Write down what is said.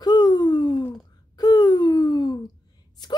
Coo, coo.